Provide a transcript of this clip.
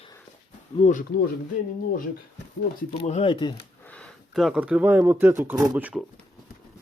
Ножик, ножик, де мій ножик? Хлопці, помагайте. Так, открываем вот эту коробочку.